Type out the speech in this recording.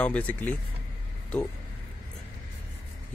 हूँ बेसिकली। तो।